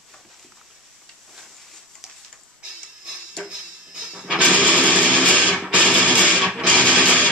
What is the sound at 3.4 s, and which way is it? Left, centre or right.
Music, centre.